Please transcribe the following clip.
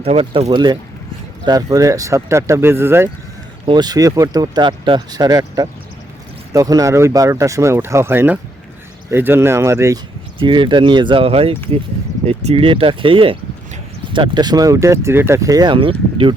কথাবার্তা বলে তারপরে 7টা 8টা বেজে যায়। ও শুয়ে পড়তে পড়তে 8টা 8:30, তখন আর ওই 12টার সময় ওঠাও হয় না। এই জন্যে আমার এই চিড়েটা নিয়ে যাওয়া হয়। এই চিড়েটা খেয়ে 4টার সময় উঠে চিড়েটা খেয়ে আমি ডিউটি।